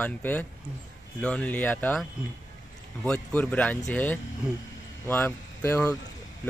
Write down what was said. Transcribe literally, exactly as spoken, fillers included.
पे लोन लिया था, भोजपुर ब्रांच है, वहाँ पे।